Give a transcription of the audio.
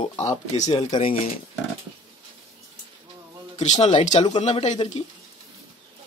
आप कैसे हल करेंगे? कृष्णा लाइट चालू करना बेटा इधर की।